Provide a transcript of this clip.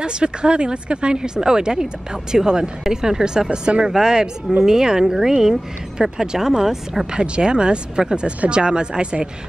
Obsessed with clothing. Let's go find her some. Oh, and Daddy needs a belt too. Hold on. Daddy found herself a Summer Vibes neon green for pajamas or pajamas. Brooklyn says pajamas. I say